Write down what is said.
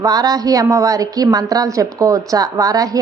వారాహి అమ్మవారికి మంత్రాలు చెప్పుకోవచ్చా? వారాహి.